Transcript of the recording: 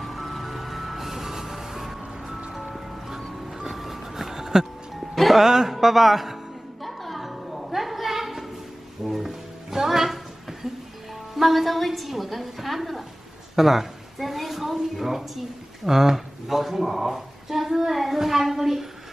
啊，爸爸。乖不乖？嗯。走啊！妈妈在问鸡，我刚刚看到了。在哪？在那后面的鸡。啊。你要冲哪？这是在他屋里。